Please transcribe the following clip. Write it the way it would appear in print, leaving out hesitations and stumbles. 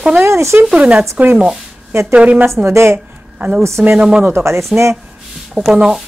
このようにシンプルな作りもやっておりますので、薄めのものとかですね、ここの。